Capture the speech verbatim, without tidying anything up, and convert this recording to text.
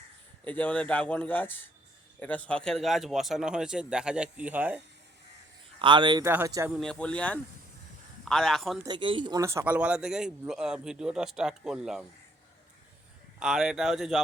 এই যে আমাদের ড্রাগন গাছ, এটা শখের গাছ বসানো হয়েছে, দেখা যাক কি হয়। আর এইটা হচ্ছে আমি নেপোলিয়ান। আর এখন থেকেই মানে সকালবেলা থেকেই ভিডিওটা স্টার্ট করলাম। আর এটা হচ্ছে।